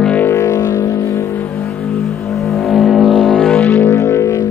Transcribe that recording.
(no speech)